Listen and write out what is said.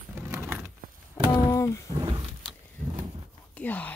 God.